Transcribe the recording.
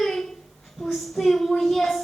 Впусти в моє.